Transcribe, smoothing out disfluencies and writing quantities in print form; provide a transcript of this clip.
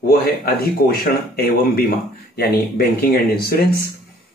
वो है अधिकोषण एवं बीमा यानी banking and insurance.